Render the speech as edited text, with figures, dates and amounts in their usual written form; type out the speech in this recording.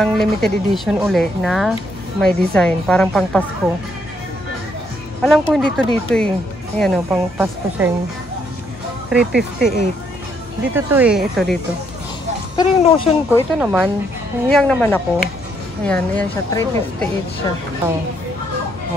Ang limited edition uli na may design. Parang pang Pasko. Alam ko hindi to dito eh. Ayan o, pang Pasko siya yung 358. Dito to eh. Ito dito. Pero yung lotion ko, ito naman. Hiyang naman ako. Ayan, ayan siya. 358 siya. Oh.